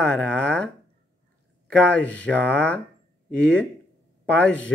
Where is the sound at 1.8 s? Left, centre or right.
Centre.